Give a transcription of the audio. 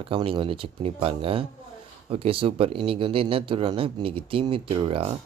மறக்காமல் நீங்கள் வந்து செக் பண்ணி பாருங்கள். Okay, super. இன்றைக்கி வந்து என்ன திருவிழான்னா, இன்றைக்கி தீமிதி திருவிழா.